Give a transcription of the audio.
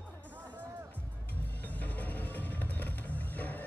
(no speech)